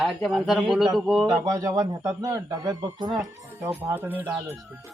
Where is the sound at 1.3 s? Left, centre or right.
Right.